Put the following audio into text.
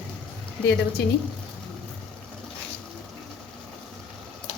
দিয়ে দেবো চিনি।